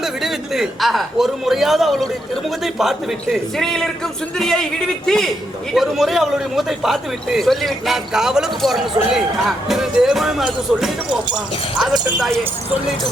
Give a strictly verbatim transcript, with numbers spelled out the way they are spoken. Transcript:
விடுவித்து ஆஹா. ஒரு முறையாவது அவளுடைய திருமுகத்தை பார்த்து விட்டு, சிறையில் இருக்கும் சுந்தரியை விடுவித்து ஒரு முறை அவளுடைய முகத்தை பார்த்து விட்டு சொல்லிவிட்டு. நான் காவலுக்கு போறேன்னு சொல்லி ஆ. திரு தேவன் சொல்லிட்டு போப்பா. ஆகட்டும் தாயே. சொல்லிட்டு.